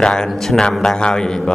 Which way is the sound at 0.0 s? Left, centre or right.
Centre.